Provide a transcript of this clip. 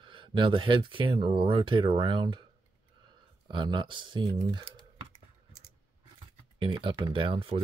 Now the heads can rotate around. I'm not seeing any up and down for